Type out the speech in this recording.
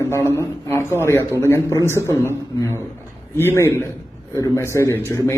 എന്താണെന്ന് ആർക്കും അറിയാത്തതുകൊണ്ട് ഞാൻ പ്രിൻസിപ്പലിന് ഇമെയിലിൽ ഒരു മെസ്സേജ് അയച്ചു, ഒരു മെയിൽ.